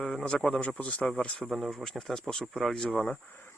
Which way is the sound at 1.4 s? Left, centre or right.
Centre.